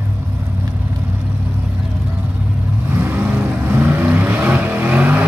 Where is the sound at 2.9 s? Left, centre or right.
Right.